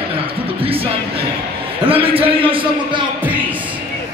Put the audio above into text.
Put the peace sign in the air. And let me tell you something about peace.